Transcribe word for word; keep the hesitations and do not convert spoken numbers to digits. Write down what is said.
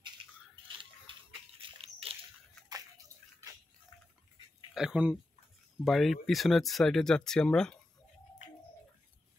এখন বাড়ির পিছনের সাইডে যাচ্ছি আমরা।